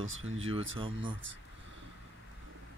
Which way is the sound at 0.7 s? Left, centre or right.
Centre.